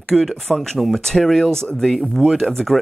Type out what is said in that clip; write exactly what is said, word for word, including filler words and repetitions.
Good functional materials. The wood of the grip